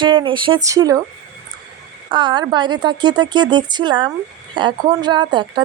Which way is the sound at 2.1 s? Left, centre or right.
Centre.